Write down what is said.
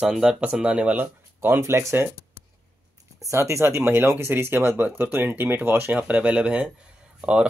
शानदार पसंद आने वाला कॉर्नफ्लेक्स है। साथ ही साथ ही महिलाओं की सीरीज़ की बात करूँ तो इंटीमेट वॉश यहाँ पर अवेलेबल है और।